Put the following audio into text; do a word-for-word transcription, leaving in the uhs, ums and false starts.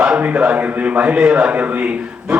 ಕಾರ್ಮಿಕರಾಗಿರ್ಲಿ, ಮಹಿಳೆಯರಾಗಿರ್ಲಿ.